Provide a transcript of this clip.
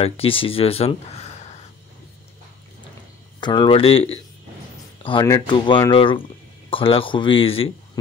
কি situation. Throttle body Hornet 2.0 খোলা খুবই ইজি।